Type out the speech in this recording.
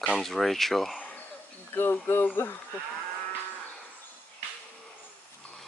Comes Rachel. Go, go, go.